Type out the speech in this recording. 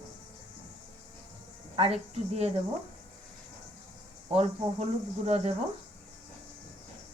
আর একটু দিয়ে দেব, অল্প হলুদ গুঁড়ো দেব।